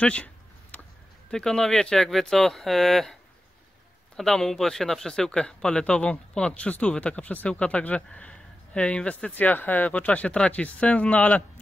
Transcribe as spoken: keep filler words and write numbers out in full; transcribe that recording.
Tylko no wiecie, jakby co, e, Adamu uparł się na przesyłkę paletową, ponad trzysta taka przesyłka, także inwestycja po czasie traci sens, no ale.